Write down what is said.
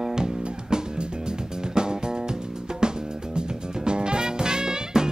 (no speech)